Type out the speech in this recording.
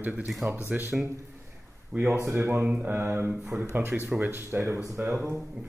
Did the decomposition. We also did one for the countries for which data was available.